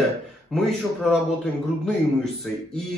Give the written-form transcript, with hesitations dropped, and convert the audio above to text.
Мы еще проработаем грудные мышцы. И